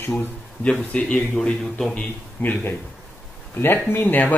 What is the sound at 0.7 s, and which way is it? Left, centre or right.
A man's voice, centre.